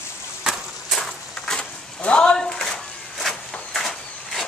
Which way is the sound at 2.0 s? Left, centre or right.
Left.